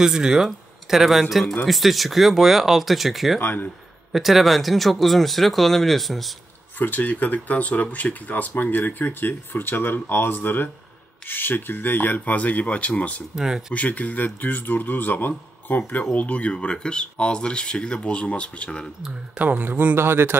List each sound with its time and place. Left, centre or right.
0.0 s speech: centre
3.3 s speech: left
4.1 s speech: centre
6.8 s speech: left
13.4 s speech: centre
13.7 s speech: left
19.3 s speech: right